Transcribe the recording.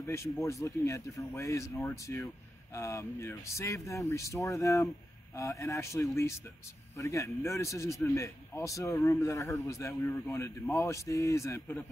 Board's looking at different ways in order to save them, restore them, and actually lease those. But again, no decision's been made. Also, a rumor that I heard was that we were going to demolish these and put up